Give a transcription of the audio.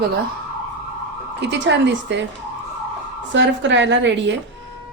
बघा किती छान दिसते. सर्व करायला रेडी आहे.